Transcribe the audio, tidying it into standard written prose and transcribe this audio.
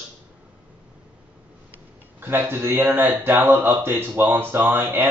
Connected to the internet, download updates while installing, and